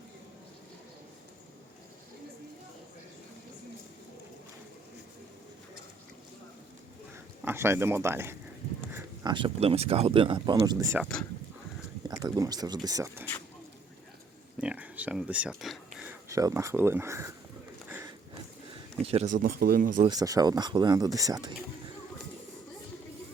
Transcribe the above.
А ще йдемо далі. А ще подивимось, яка година, напевно, вже 10. Я так думаю, що це вже 10. Ні, ще не 10. Ще одна хвилина. І через одну хвилину залишиться ще одна хвилина до 10.